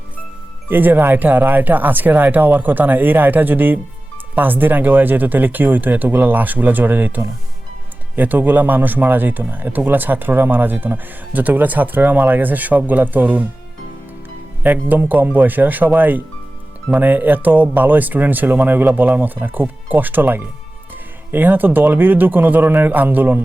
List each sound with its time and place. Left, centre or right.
0.7 s a man's voice: right
14.6 s a man's voice: right